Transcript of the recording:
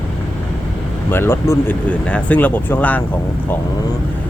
เหมือนรถรุ่นอื่นๆนะฮะซึ่งระบบช่วงล่างของ